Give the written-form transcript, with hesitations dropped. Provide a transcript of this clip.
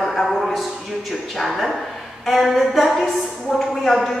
Avolio's YouTube channel. And that is what we are doing.